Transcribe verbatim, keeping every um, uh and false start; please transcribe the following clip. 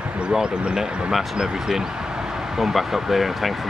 My rod and my net and my mat and everything. Gone back up there, and thankfully